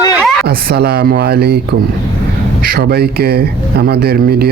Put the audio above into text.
আসসালামু আলাইকুম সবাইকে আমাদের মিডিয়া।